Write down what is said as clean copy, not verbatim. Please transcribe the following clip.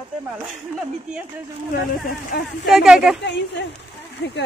Kai, kai, kai.